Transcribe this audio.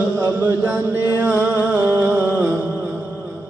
اب جانیا۔